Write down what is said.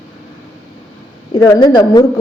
இதை வந்து இந்த முறுக்கு.